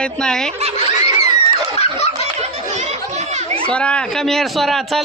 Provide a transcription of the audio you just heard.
प्रयत्न आहे. स्वरा, कमी आहे स्वरा, चल.